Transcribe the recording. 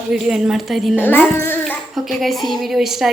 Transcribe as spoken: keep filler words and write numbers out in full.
Video end ಮಾಡ್ತಾ ಇದ್ದೀನಿ ನಾನು. ಓಕೆ ಗೈಸ್, ಈ ವಿಡಿಯೋ ಇಷ್ಟ.